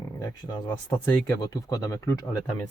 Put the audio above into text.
jak się to nazywa, stacyjkę, bo tu wkładamy klucz, ale tam jest.